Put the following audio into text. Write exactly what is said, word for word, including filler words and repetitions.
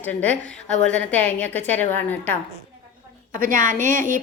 അതുപോലെ തന്നെ തേങ്ങയൊക്കെ ചിരവാണ് കേട്ടോ. അപ്പം ഞാൻ ഈ.